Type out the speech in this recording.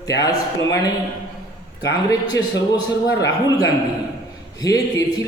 त्याचप्रमाणे काँग्रेसचे सर्वेसर्वा राहुल गांधी हे तेथील.